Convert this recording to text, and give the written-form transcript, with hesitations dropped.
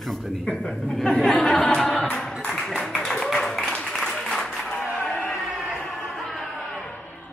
Company.